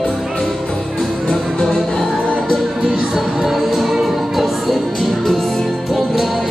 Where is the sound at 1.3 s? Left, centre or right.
Centre.